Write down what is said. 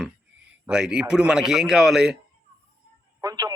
Right. ఇప్పుడు మనకి ఏం కావాలి? కొంచెం.